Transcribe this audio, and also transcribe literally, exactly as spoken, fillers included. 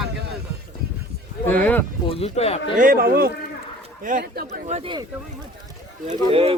ए बाबू.